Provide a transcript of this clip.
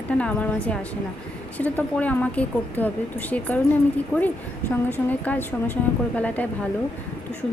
না আমার মাঝে আসে না, সেটা তো পরে আমাকেই করতে হবে। তো সে কারণে আমি কী করি, সঙ্গে সঙ্গে কাজ সঙ্গে সঙ্গে করে ফেলাটাই ভালো। তো।